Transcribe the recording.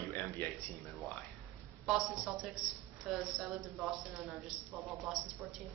WNBA team and why? Boston Celtics, because I lived in Boston and I just love all Boston sport teams.